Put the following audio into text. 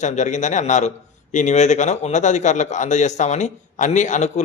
జరిగిందని అన్నారు. ఈ నివేదికను ఉన్నతాధికారులకు అందజేస్తామని, అన్ని అనుకూల.